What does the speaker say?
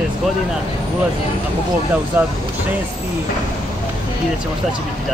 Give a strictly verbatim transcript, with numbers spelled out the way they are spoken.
Godina, ulazim, ako Bog da, u zadrugu šesti, vidjet ćemo šta će biti dalje.